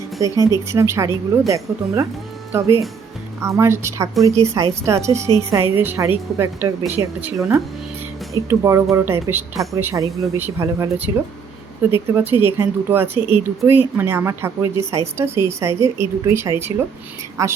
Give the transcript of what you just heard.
তো এখানে দেখছিলাম শাড়িগুলো, দেখো তোমরা। তবে আমার ঠাকুরের যে সাইজটা আছে সেই সাইজের শাড়ি খুব একটা বেশি একটা ছিল না, একটু বড় বড় টাইপের ঠাকুরের শাড়িগুলো বেশি ভালো ভালো ছিল। তো দেখতে পাচ্ছি যে এখানে দুটো আছে, এই দুটোই মানে আমার ঠাকুরের যে সাইজটা সেই সাইজের এই দুটোই শাড়ি ছিল। আর।